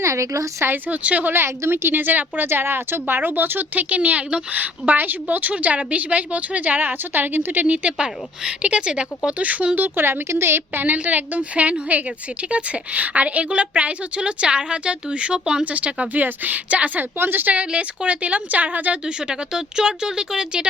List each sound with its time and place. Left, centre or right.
0.0 s a woman's voice: right
0.9 s speech: right
1.3 s a woman's voice: right
4.6 s a woman's voice: right
7.9 s a woman's voice: centre; by 10.9 s right
10.9 s speech: right
16.2 s a woman's voice: right
17.2 s a woman's voice: right
17.7 s speech: right
19.0 s speech: centre